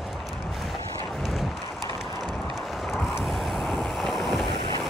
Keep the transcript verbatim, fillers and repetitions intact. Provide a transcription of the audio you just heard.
(no speech)